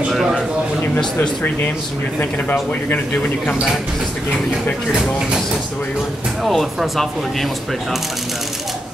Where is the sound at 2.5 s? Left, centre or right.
Left.